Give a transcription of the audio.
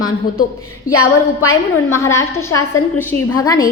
होतो. यावर उपाय म्हणून महाराष्ट्र शासन कृषी विभागाने.